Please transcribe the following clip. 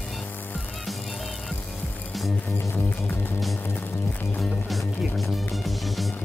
Mutta täällä kirjasto.